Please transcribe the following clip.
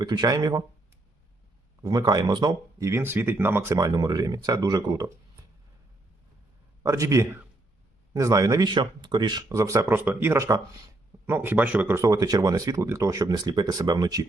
Виключаємо його, вмикаємо знов, і він світить на максимальному режимі. Це дуже круто. RGB. Не знаю навіщо, скоріш за все, просто іграшка. Ну, хіба що використовувати червоне світло для того, щоб не сліпити себе вночі.